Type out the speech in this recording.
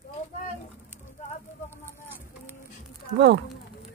Wow.